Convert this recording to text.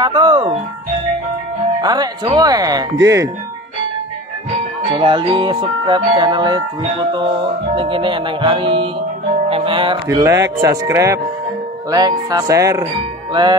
Wabarakatuh. Arek Jawa e. Nggih. Aja lali subscribe channel Dwi Foto ning kene eneng Hari MR. Di like, subscribe, like, share. Like.